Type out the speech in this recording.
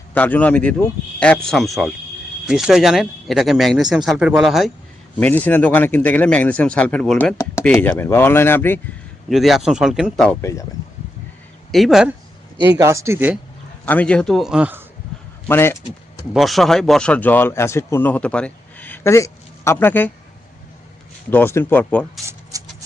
তার জন্য আমি দিয়ে দেবো অ্যাপসাম সল্ট। নিশ্চয়ই জানেন এটাকে ম্যাগনেসিয়াম সালফেট বলা হয়। মেডিসিনের দোকানে কিনতে গেলে ম্যাগনেসিয়াম সালফেট বলবেন, পেয়ে যাবেন, বা অনলাইনে আপনি যদি অ্যাপসাম সল্ট কেনেন তাও পেয়ে যাবেন। এইবার এই গাছটিতে আমি যেহেতু মানে বর্ষা হয়, বর্ষার জল অ্যাসিডপূর্ণ হতে পারে, কাজে আপনাকে 10 দিন পর পর।